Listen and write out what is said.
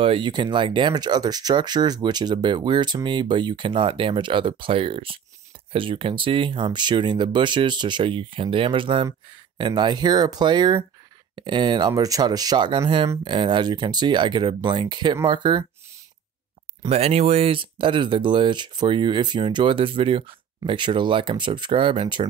But you can like damage other structures, which is a bit weird to me, but you cannot damage other players. As you can see, I'm shooting the bushes to show you can damage them. And I hear a player, and I'm going to try to shotgun him. And as you can see, I get a blank hit marker. But anyways, that is the glitch for you. If you enjoyed this video, make sure to like and subscribe and turn